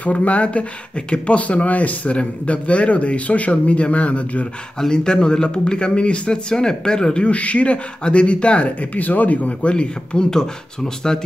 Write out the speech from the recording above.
Formate e che possano essere davvero dei social media manager all'interno della pubblica amministrazione per riuscire ad evitare episodi come quelli che appunto sono stati.